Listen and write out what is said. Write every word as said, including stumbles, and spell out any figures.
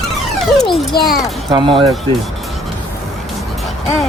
Yemeyeceğim. Tamam, ayakta ye.